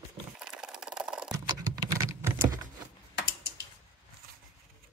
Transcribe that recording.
(no speech)